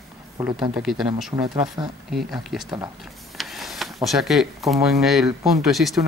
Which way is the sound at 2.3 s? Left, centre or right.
Centre.